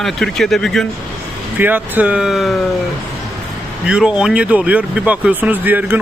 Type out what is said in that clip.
Yani Türkiye'de bir gün fiyat Euro 17 oluyor. Bir bakıyorsunuz diğer gün.